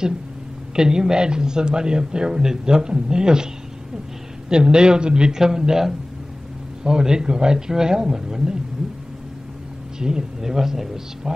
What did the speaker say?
Can you imagine somebody up there when they're dumping nails? Them nails would be coming down. Oh, they'd go right through a helmet, wouldn't they? Gee, it was spikes.